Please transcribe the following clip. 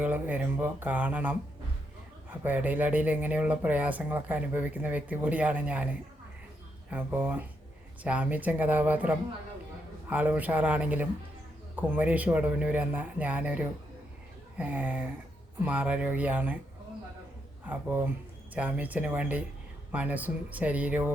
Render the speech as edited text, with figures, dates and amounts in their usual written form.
വരുമ്പോൾ കാണണം. അപ്പോൾ ഇടയിലിടയിൽ ഇങ്ങനെയുള്ള പ്രയാസങ്ങളൊക്കെ അനുഭവിക്കുന്ന വ്യക്തി കൂടിയാണ് ഞാൻ. അപ്പോൾ ചാമിച്ചൻ കഥാപാത്രം ആൾ ഉഷാറാണെങ്കിലും കുമരേഷ് വടവന്നൂർ എന്ന ഞാനൊരു മാറരോഗിയാണ്. അപ്പോൾ ചാമിച്ചന് വേണ്ടി മനസ്സും ശരീരവും.